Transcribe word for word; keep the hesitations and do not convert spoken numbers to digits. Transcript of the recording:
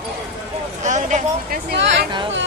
Oh, udah, makasih, Bang.